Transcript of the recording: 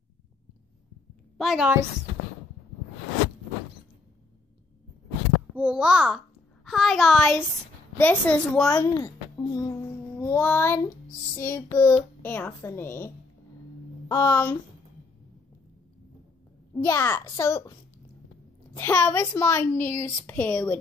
Bye, guys. Voila. Hi, guys. This is one Super Anthony. Yeah, so that was my news parody.